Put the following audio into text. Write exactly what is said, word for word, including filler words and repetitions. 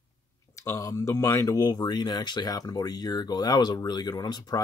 Um, the Mind of Wolverine actually happened about a year ago. That was a really good one. I'm surprised.